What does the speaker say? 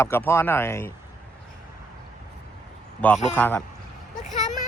กับพ่อหน่อย บอกลูกค้าก่อน ลูกค้ามา